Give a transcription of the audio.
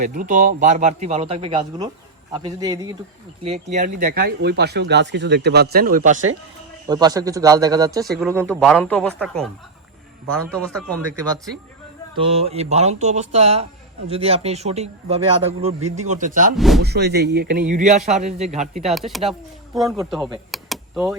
দ্রুত বাড়তি ভালো থাকবে গাছগুলোর। আপনি যদি এদিকে একটু ক্লিয়ারলি দেখাই, ওই পাশেও গাছ কিছু দেখতে পাচ্ছেন, ওই পাশে কিছু গাছ দেখা যাচ্ছে, সেগুলো কিন্তু বাড়ন্ত অবস্থা কম দেখতে পাচ্ছি। তো এই বাড়ন্ত অবস্থা যদি আপনি সঠিকভাবে আদাগুলোর বৃদ্ধি করতে চান, অবশ্যই যে এখানে ইউরিয়া সারের যে ঘাটতিটা আছে সেটা পূরণ করতে হবে। তো।